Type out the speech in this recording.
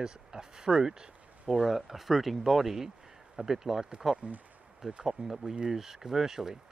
A fruit or a fruiting body, a bit like the cotton that we use commercially.